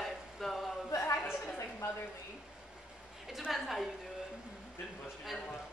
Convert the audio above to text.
Though of But I think of it as like motherly. It depends how you do it. Didn't Bush do that And once?